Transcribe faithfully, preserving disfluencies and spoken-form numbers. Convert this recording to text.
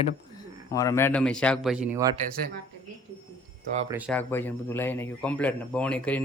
અમારા મેડમ એ શાકભાજીની વાટે છે, તો આપણે શાકભાજીને બધું લઈ નાખ્યું કમ્પ્લીટ ને બવણી કરી.